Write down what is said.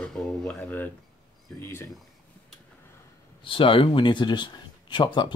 or whatever you're using. So we need to just chop that.